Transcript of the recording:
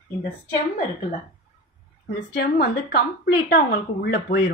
இந்த ஸ்டெம் இருக்குல்ல, இந்த ஸ்டெம் வந்து கம்ப்ளீட்டாக உங்களுக்கு உள்ளே போயிடும்.